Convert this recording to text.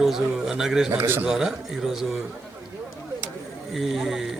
ఈరోజు నగరేష్ మందిర్ ద్వారా ఈరోజు ఈ